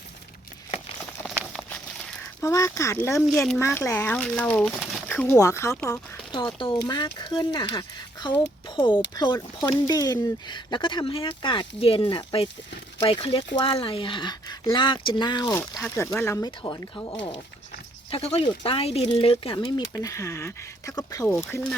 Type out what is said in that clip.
เพราะว่าอากาศเริ่มเย็นมากแล้ว เราคือหัวเขาพอโตมากขึ้นนะคะเขาโผล่พ้นดิน แล้วก็ทำให้อากาศเย็นอะไปเขาเรียกว่าอะไรอะค่ะรากจะเน่า ถ้าเกิดว่าเราไม่ถอนเขาออก ถ้าเขาก็อยู่ใต้ดินลึกอะไม่มีปัญหา ถ้าก็โผล่ขึ้นมา